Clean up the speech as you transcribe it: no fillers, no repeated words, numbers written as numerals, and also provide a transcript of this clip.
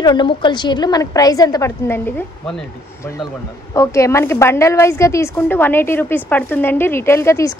రెండు ముక్కల చీరలు మనకి ప్రైస్ ఎంత పడుతుందండి ఇది? 180 bundle bundle. Okay, మనకి బండల్ వైజ్గా తీసుకుంటే 180 రూపీస్ పడుతుందండి. రిటైల్గా తీసుకుంటే.